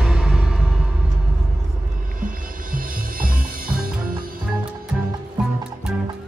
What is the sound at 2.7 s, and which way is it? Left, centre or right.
Music, right.